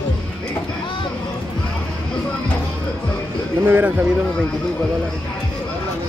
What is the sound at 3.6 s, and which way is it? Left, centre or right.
Speech, right.